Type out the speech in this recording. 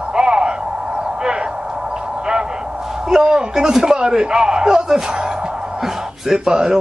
5, 6, 7. No, que no se pare. No se pare. Se paró.